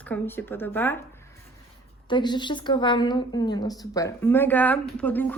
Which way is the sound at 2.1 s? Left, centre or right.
Centre.